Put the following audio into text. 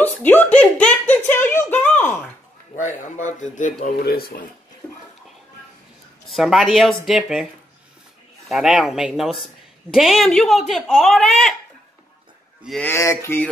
You didn't dip until you gone. Right, I'm about to dip over this one. Somebody else dipping. Now that don't make no sense. Damn, you gonna dip all that? Yeah, Keto.